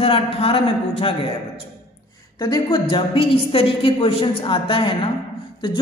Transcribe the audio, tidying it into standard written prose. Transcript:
2018 में पूछा गया है बच्चों। तो देखो जब भी इस तरीके क्वेश्चंस आता है ना, तो जो